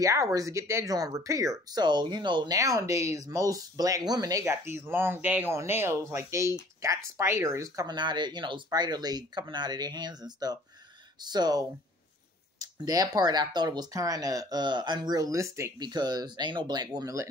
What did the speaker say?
Hours to get that joint repaired. So, you know, nowadays, most black women, they got these long daggone nails. Like they got spiders coming out of, you know, spider leg coming out of their hands and stuff. So that part I thought it was kind of unrealistic because ain't no black woman letting